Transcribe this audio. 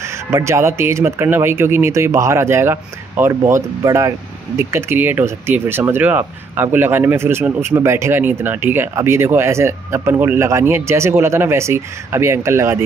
But ज़्यादा तेज़ मत करना भाई, क्योंकि नहीं तो ये बाहर आ जाएगा और बहुत बड़ा दिक्कत क्रिएट हो सकती है फिर, समझ रहे हो आप। आपको लगाने में फिर उसमें बैठेगा नहीं इतना, ठीक है। अब ये देखो ऐसे अपन को लगानी है, जैसे खोला था ना वैसे ही अभी एंकल लगा दी।